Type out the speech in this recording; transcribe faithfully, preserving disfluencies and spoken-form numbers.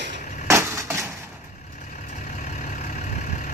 (no speech)